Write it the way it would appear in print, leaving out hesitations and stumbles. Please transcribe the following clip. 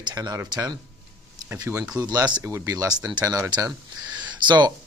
10 out of 10. If you include less, it would be less than 10 out of 10. So